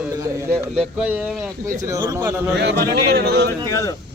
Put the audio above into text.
లెక్క ఏమి ఎక్కువ ఇచ్చలేవు. 200.